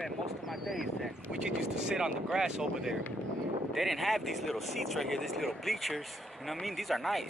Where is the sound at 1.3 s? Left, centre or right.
Centre.